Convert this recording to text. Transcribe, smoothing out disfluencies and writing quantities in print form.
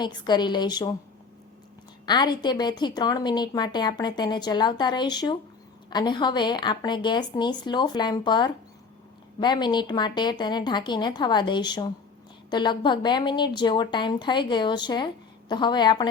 Mix કરી લઈશું. આ રીતે 2થી 3 મિનિટ માટે આપણે તેને ચલાવતા રહીશું અને હવે આપણે ગેસની સ્લો ફ્લેમ પર 2 મિનિટ માટે તેને ઢાંકીને થવા દઈશું. તો લગભગ 2 મિનિટ જેવો ટાઈમ થઈ ગયો છે. તો હવે આપણે